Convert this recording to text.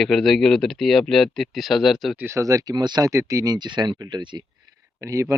इकडे जर गेलो तर ती आपल्या 33,000 34,000 किंमत सांगते 3 इंची सँड फिल्टरची. पण ही पण.